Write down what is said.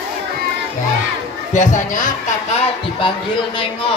Ya, biasanya kakak dipanggil Nengok.